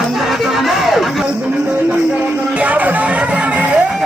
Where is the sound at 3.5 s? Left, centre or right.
Right.